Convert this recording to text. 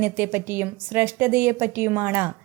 ത്തെപ്പറ്റിയും ശ്രേഷ്ഠതയെപ്പറ്റിയുമാണ്.